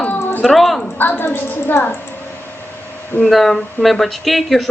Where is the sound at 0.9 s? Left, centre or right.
Left.